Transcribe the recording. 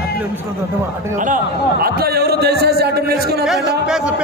అలా అట్లా ఎవరు దయచేసి అడ్డం నిలుచుకున్నారంట.